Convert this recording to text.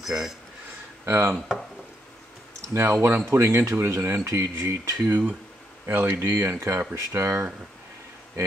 Okay. Now what I'm putting into it is an NTG2 LED and copper star.